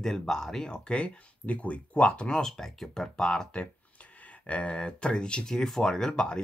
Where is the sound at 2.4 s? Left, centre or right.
Centre.